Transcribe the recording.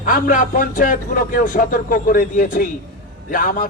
আমরা পঞ্চায়েতগুলোকেও সতর্ক করে দিয়েছি যে আমাদের।